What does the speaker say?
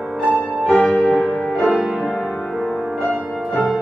(no speech)